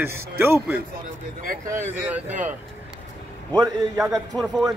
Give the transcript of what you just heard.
Stupid. That crazy right there. What y'all got the 24 inch?